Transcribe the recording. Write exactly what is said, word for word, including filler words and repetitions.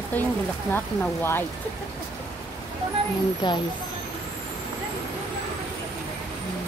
Ito yung bulaklak na white. Ayan guys.